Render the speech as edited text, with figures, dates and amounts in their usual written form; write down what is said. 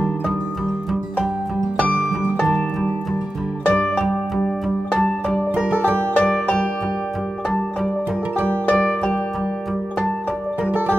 (no speech)